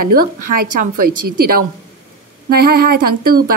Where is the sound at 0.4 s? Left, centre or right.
Right.